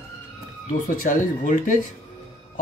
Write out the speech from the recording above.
240 voltage.